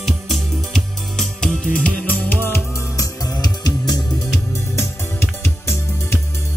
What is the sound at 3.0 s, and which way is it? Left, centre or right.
Music, left.